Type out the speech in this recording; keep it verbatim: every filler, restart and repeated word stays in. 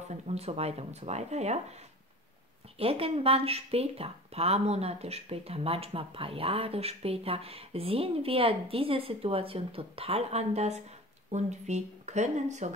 Und so weiter und so weiter, ja. Irgendwann später, paar Monate später, manchmal paar Jahre später, sehen wir diese Situation total anders und wir können sogar